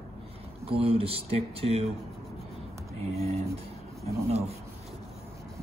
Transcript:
Glue to stick to, and I don't know if